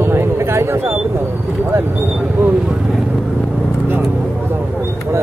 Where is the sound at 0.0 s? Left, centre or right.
Right.